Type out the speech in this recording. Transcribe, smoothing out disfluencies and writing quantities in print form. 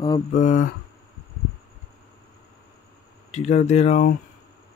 अब ट्रिगर दे रहा हूँ।